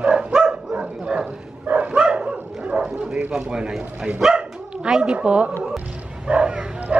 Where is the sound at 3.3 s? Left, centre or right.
Centre.